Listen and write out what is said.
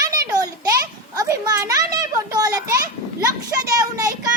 डोलते, अभिमानाने डोलते. लक्ष देऊ नैका.